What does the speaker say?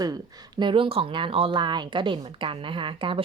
ในเรื่องของงานออนไลน์ก็เด่นเหมือนกันนะคะการประ